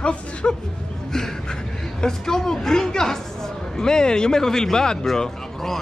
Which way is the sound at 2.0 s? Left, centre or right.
Centre.